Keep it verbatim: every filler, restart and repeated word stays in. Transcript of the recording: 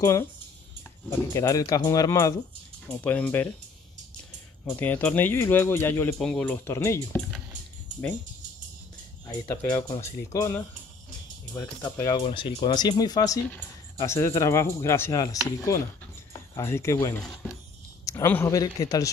Para que quedara el cajón armado, como pueden ver, no tiene tornillo, y luego ya yo le pongo los tornillos. ¿Ven? Ahí está pegado con la silicona, igual que está pegado con la silicona. Así es muy fácil hacer el trabajo gracias a la silicona. Así que bueno, vamos a ver qué tal.